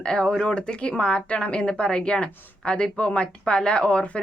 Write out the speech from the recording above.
ഓരോടത്തേക്ക് മാറ്റണം എന്ന് പറയുകയാണ്. അതിപ്പോൾ മറ്റ് പല ഓർഫനേജ്.